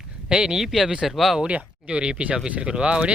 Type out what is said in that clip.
ஏய், நீ EB officer வா ஓடியா. இங்கே ஒரு இபி ஆஃபீஸர் இருக்கிற வா ஓடியா.